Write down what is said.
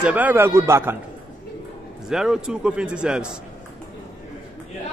A very, very good backhand. 0-2 Kofi Nti serves.